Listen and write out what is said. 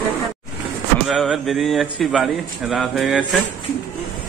আমরা এবার বেরিয়ে যাচ্ছি বাড়ি, রাত হয়ে গেছে।